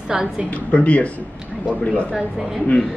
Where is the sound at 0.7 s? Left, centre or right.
Left.